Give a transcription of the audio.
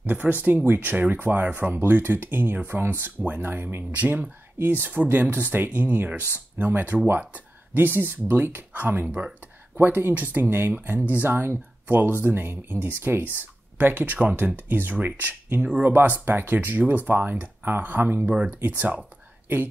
The first thing which I require from Bluetooth in-earphones when I am in gym is for them to stay in ears, no matter what. This is Bliiq Hummingbird. Quite an interesting name, and design follows the name in this case. Package content is rich. In robust package you will find a hummingbird itself, a